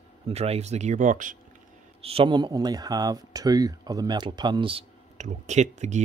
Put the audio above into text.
and drives the gearbox. Some of them only have two of the metal pins to locate the gear.